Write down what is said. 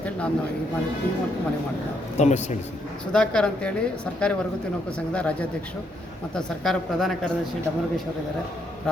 ನಾನು ಈ ಮೂಲಕ ಮನವಿ ಮಾಡ್ತೀನಿ. ತಮ್ಮ ಹೆಸರು ಹೇಳಿ ಸರ್. ಸುಧಾಕರ್ ಅಂತೇಳಿ, ಸರ್ಕಾರಿ ಹೊರಗುತ್ತಿಗೆ ನೌಕರ ಸಂಘದ ರಾಜ್ಯಾಧ್ಯಕ್ಷರು ಮತ್ತು ಸರ್ಕಾರ ಪ್ರಧಾನ ಕಾರ್ಯದರ್ಶಿ ಡಮರುಗೇಶ್ ಅವರಿದ್ದಾರೆ.